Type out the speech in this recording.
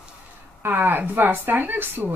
А два остальных слоя.